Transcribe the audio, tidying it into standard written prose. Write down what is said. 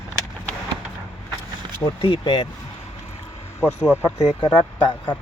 บทที่ 8 บทสวดภัทเทกรัตตคา